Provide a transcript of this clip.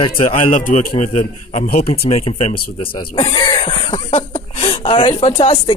Actor. I loved working with him. I'm hoping to make him famous with this as well. All right, fantastic.